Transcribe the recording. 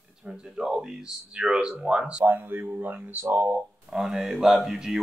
It turns into all these zeros and ones. Finally, we're running this all on a LabVIEW G